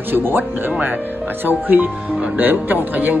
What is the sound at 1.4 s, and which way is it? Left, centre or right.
Speech, right.